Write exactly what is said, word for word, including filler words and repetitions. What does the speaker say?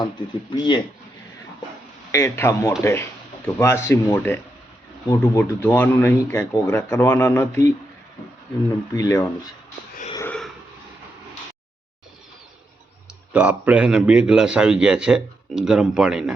શાંતિથી પીએ એઠા મોઢે કે વાસી મોઢે. મોઢું મોઢું ધોવાનું નહીં, કાંઈ કોગરા કરવાના નથી, એમને પી લેવાનું છે. તો આપણે એને બે ગ્લાસ આવી ગયા છે ગરમ પાણીના.